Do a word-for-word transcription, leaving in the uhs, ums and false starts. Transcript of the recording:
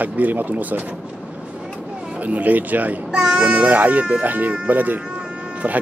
كبيرة ما تنوصف انه العيد جاي وانه رايح أعيد بين أهلي وبلدي. فرحه.